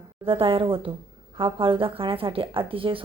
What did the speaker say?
फालुदा तयार होतो. हा फालुदा खाण्यासाठी अतिशय.